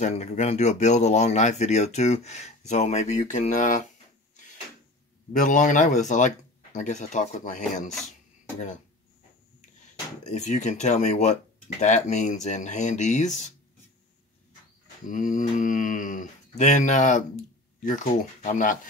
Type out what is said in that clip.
And we're going to do a build along knife video too. So maybe you can build along a knife with us. I guess I talk with my hands. We're gonna, if you can tell me what that means in handies, then you're cool. I'm not.